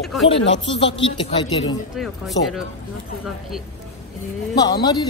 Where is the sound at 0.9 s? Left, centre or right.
Centre.